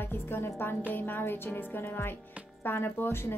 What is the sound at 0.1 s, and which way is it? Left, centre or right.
A woman's voice, left.